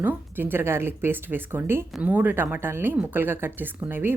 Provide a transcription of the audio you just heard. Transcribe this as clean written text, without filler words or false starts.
Ginger garlic paste వేసుకోండి. 3 టమాటాలని ముక్కలుగా కట్ చేసుకున్నవి.